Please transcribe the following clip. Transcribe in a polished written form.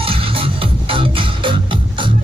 (no speech)